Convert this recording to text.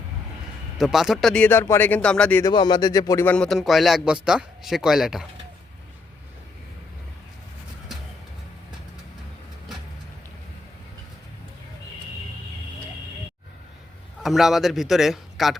তো পাথরটা দিয়ে দেওয়ার পরে কিন্তু আমরা দিয়ে দেবো আমাদের যে পরিমাণ মতন কয়লা এক বস্তা, সে কয়লাটা। আমরা আমাদের ভিতরে কাঠ।